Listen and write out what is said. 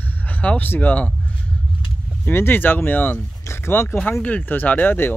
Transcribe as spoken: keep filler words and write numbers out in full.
하우스가 면적이 작으면 그만큼 환기를 더 잘해야 돼요.